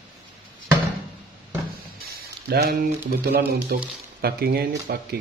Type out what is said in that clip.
Dan kebetulan untuk packingnya ini packing.